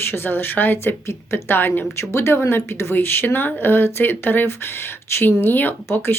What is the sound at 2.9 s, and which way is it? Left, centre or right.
Speech, left.